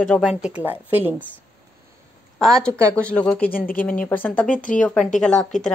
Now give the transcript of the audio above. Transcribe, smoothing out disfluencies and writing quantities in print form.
Romantic life feelings. आ चुका है कुछ लोगों की ज़िंदगी में न्यू पर्सन, तभी 3 ऑफ पेंटिकल आपकी तरफ।